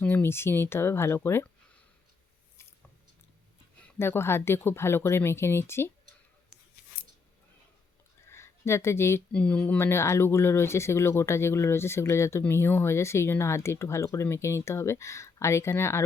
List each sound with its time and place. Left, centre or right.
0.0 s speech: left
3.9 s speech: left
8.3 s a sound: left
9.3 s speech: centre
9.7 s speech: left